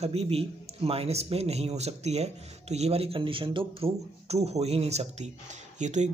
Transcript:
कभी भी माइनस में नहीं हो सकती है, तो ये वाली कंडीशन तो ट्रू हो ही नहीं सकती। ये तो एक।